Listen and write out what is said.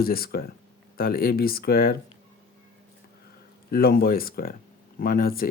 Square, তাহলে AB square লম্ব square মানে হচ্ছে।